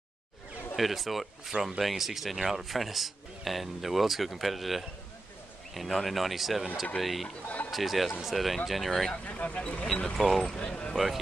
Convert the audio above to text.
Who'd have thought from being a 16-year-old apprentice and a WorldSkills competitor in 1997 to be 2013 January in Nepal working.